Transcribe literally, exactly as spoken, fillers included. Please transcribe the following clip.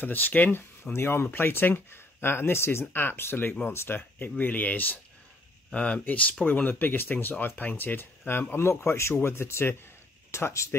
For the skin on the armour plating, uh, and this is an absolute monster. It really is. Um, it's probably one of the biggest things that I've painted. Um, I'm not quite sure whether to touch the